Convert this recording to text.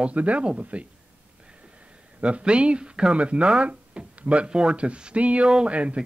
The devil the thief. The thief cometh not but for to steal and to